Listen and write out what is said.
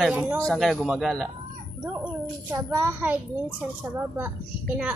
Saan kayo gumagala? Doon sa bahay, minsan sa baba.